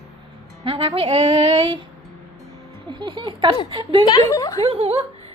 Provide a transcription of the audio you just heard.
น่ารักไหมเอ่ย กันดึงดึงดึงหู